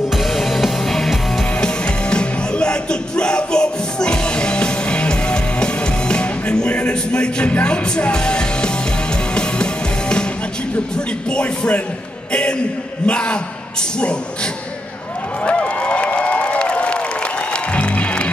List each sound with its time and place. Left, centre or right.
0.1 s music: centre
1.6 s music: left
7.6 s speech: left
8.1 s music: left
11.2 s speech: left
12.3 s a sound: left
13.0 s speech: left
15.4 s a sound: left